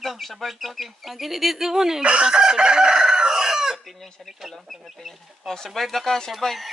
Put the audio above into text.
Ito, survive to, okay. Ah, dili dito mo na yung butang sa sulod. Kagatin yan siya dito lang. Kagatin yan siya. Oh, survive na ka, survive.